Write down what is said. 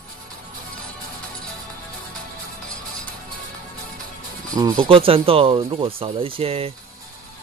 不过战斗如果少了一些。